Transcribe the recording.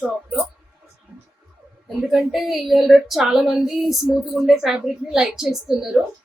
షాప్లో. ఎందుకంటే ఇవాళ రేపు చాలా మంది స్మూత్గా ఉండే ఫ్యాబ్రిక్ని లైక్ చేస్తున్నారు.